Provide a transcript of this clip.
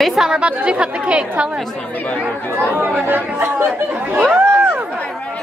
FaceTime, we're about to cut the cake. Tell him. Woo!